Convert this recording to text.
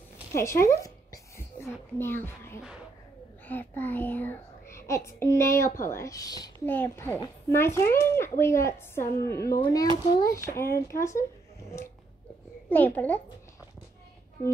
Okay, show them. Is it nail file? Nail file. It's nail polish. Nail polish. My turn. We got some more nail polish, and Carson? Nail polish.